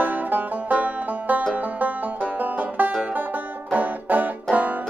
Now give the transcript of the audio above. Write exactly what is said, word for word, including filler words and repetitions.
(no speech)